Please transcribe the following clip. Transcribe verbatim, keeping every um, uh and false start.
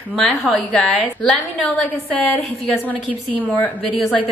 My haul, you guys. Let me know, like I said, if you guys want to keep seeing more videos like this.